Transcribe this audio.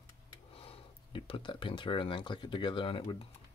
You'd put that pin through and then click it together and it would